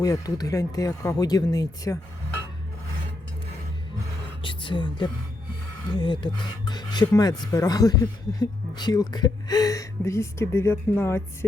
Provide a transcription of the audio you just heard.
Ой, а тут гляньте, яка годівниця. Чи це для этот, щоб мед збирали бджілки. 219.